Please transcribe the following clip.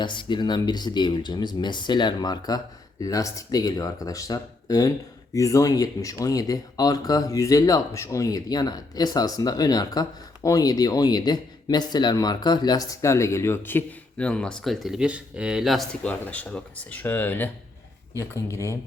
Lastiklerinden birisi diyebileceğimiz Metzeler marka lastikle geliyor arkadaşlar. Ön 110 70 17, arka 150 60 17. Yani esasında ön arka 17'ye 17 Metzeler marka lastiklerle geliyor ki inanılmaz kaliteli bir lastik var arkadaşlar. Bakın size şöyle yakın gireyim.